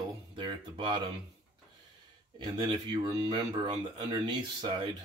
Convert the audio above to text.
There at the bottom. And then if you remember on the underneath side,